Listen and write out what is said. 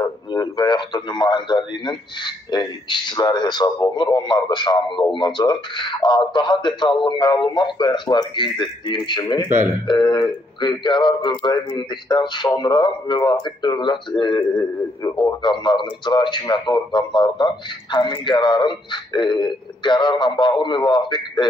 Və yaxud da nümayəndəliyinin işçiləri hesab olunur. Onlar da şamil olunacaq. Daha detallı məlumat bayaqlar qeyd etdiyim kimi, qərar qüvvəyə mindikdən sonra müvafiq dövlət orqanlarına, icra hakimiyyəti orqanlarına həmin qərarla bağlı müvafiq.